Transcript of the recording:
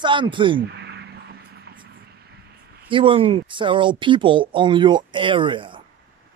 Something. Even several people on your area.